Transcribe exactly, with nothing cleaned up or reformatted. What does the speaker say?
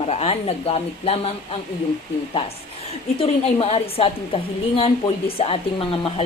Paraan na gamit lamang ang iyong kwintas. Ito rin ay maaari sa ating kahilingan, pwede sa ating mga mahal.